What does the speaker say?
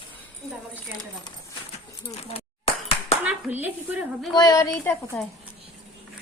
না খুললে কি করে হবে? কই আর এইটা কোথায়?